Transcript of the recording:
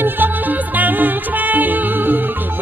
ទុំស្ដាំឆ្វេង។